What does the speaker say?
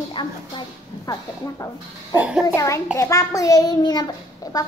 Tak nampak sekali. Ha, tak nampak pun. Dua cawan. Tak apa-apa yang ini nampak. Tak apa-apa.